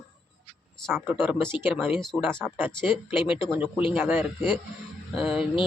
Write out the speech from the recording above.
சாப்பிட்டுட்டோம். ரொம்ப சீக்கிரமாகவே சூடாக சாப்பிட்டாச்சு. கிளைமேட்டும் கொஞ்சம் கூலிங்காக தான் இருக்குது. நீ.